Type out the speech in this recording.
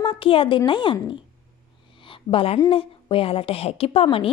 කියා දෙන්නයි යන්නේ. බලන්න ඔයාලට හැකි පමණින්.